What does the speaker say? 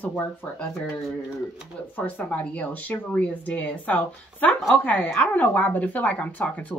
To work for somebody else. Chivalry is dead. So okay, I don't know why, but I feel like I'm talking to